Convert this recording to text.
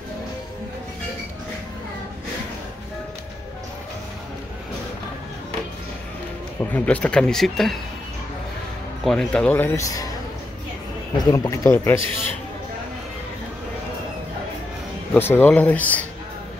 Por ejemplo, esta camisita, 40 dólares. Vamos a ver un poquito de precios. 12 dólares.